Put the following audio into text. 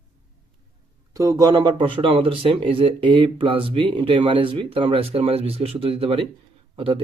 তো গ নাম্বার প্রশ্নটা আমাদের সেম, এই যে a plus b into a minus b, তাহলে আমরা square minus B square সূত্র দিতে পারি, অর্থাৎ।